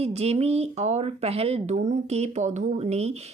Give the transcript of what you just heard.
Jamie और पहल दोनों के पौधों ने।